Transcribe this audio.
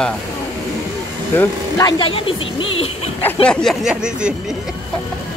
Tuh. Belanjanya di sini. Belanjanya di sini.